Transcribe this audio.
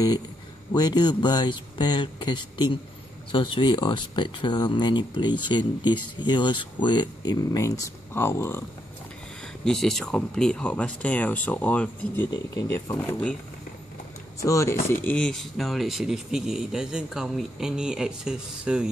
Whether by spell casting, sorcery or spectral manipulation, these heroes wield immense power. This is complete Hulkbuster and also all figure that you can get from the wave. So that's it is. Now let's see this figure. It doesn't come with any accessory.